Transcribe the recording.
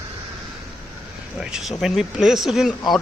Right, so when we place it in